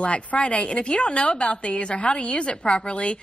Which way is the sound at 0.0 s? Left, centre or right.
Left.